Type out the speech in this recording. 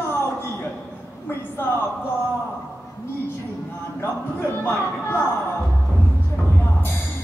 าวเหยียดไม่ทราบว่า นี่ใช่งานรับเพื่อนใหม่หรือเปล่า ใช่ไหมอ่ะ?